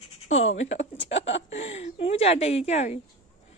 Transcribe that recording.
ओ मेरा बच्चा मुंह चाटेगी क्या अभी?